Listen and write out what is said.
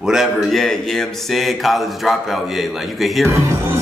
Whatever, yeah, I'm saying college dropout, yeah, like you can hear it.